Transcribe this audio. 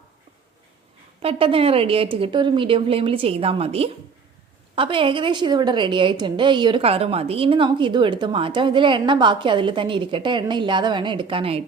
പെട്ടെന്ന് തന്നെ റെഡിയായിട്ട് കിട്ടും. ഒരു മീഡിയം ഫ്ലെയിമിൽ ചെയ്താൽ മതി. അപ്പോൾ ഏകദേശം ഇതിവിടെ റെഡി ആയിട്ടുണ്ട്. ഈ ഒരു കളറ് മതി. ഇനി നമുക്ക് ഇതും എടുത്ത് മാറ്റാം. ഇതിലെ എണ്ണ ബാക്കി അതിൽ തന്നെ ഇരിക്കട്ടെ. എണ്ണ ഇല്ലാതെ വേണം എടുക്കാനായിട്ട്.